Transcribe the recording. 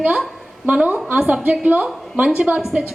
మనం ఆ సబ్జెక్ట్లో మంచి మార్క్స్ తెచ్చు.